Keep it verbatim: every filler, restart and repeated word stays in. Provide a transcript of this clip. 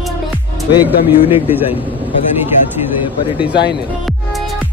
वो एकदम unique design, पता नहीं क्या चीज़ है ये, पर ये डिज़ाइन है।